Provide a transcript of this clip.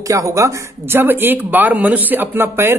क्या होगा, जब एक बार मनुष्य अपना पैर